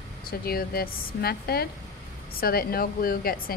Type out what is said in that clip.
to do this method so that no glue gets in.